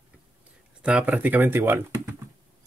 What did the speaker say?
Está prácticamente igual.